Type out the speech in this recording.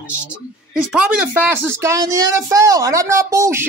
He's probably the fastest guy in the NFL, and I'm not bullshitting.